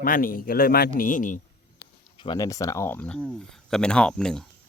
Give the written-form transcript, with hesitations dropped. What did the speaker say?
มานี่ก็เลยมานี่ นี่ ว่าในลักษณะอ้อมนะ ก็แม่นฮอบหนึ่ง